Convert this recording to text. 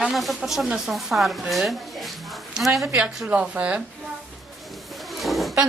No to potrzebne są farby, najlepiej akrylowe.